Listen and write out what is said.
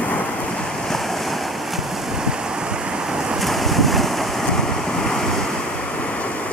(no speech)